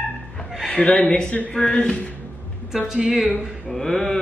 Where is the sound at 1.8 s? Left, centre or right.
Left.